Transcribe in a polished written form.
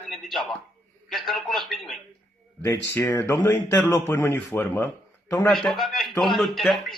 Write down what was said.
Mine degeaba. Crezi că nu cunosc pe nimeni. Deci, domnul interlop în uniformă, domnul.